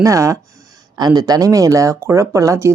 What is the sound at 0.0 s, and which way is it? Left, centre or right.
Speech, centre.